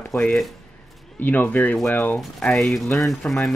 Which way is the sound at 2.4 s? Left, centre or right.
Centre.